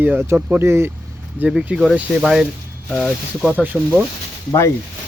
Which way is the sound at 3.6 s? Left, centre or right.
Right.